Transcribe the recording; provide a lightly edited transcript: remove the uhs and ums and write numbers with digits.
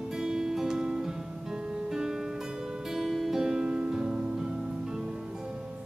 (no speech)